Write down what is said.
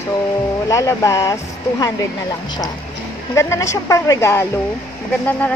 So, lalabas, 200 na lang siya. Maganda na siyang pangregalo. Maganda na.